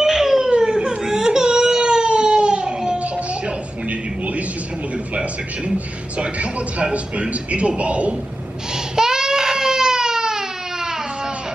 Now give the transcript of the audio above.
On the top shelf when you're in Woolies, just have a look at the flour section. So a couple of tablespoons into a bowl.